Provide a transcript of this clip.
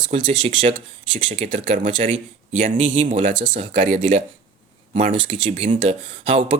स्कूलचे शिक्षक, शिक्षकेतर कर्मचारी यांनीही मोलाचं सहकार्य दिलं. माणुसकीची भिंत हा.